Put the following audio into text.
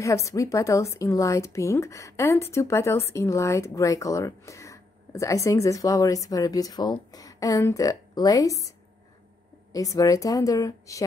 We have 3 petals in light pink and 2 petals in light gray color. I think this flower is very beautiful, and lace is very tender,